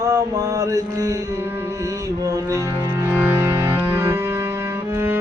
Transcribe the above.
আমার জীবনে।